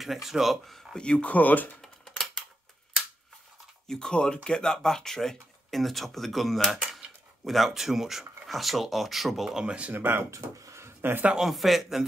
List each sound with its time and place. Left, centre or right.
0.0 s speech: centre
0.9 s speech: left
1.8 s typing: centre
3.8 s speech: centre
9.7 s speech: right
9.9 s speech: right
10.3 s a sound: right
11.0 s speech: right
11.5 s speech: centre